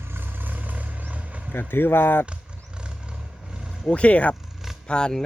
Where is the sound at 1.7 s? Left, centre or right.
Left.